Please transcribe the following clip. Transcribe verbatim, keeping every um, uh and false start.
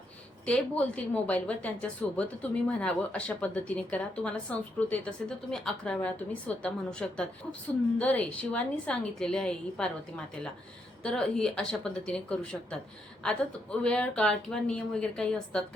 ते बोलतील मोबाईलवर, त्यांच्यासोबत तुम्ही म्हणावं, अशा पद्धतीने करा. तुम्हाला संस्कृत येत असेल तर तुम्ही अकरा वेळा तुम्ही स्वतः म्हणू शकतात. खूप सुंदर आहे, शिवांनी सांगितलेले आहे ही पार्वती मातेला, तर ही अशा पद्धतीने करू शकतात. आता वेळ काळ किंवा नियम वगैरे काही असतात.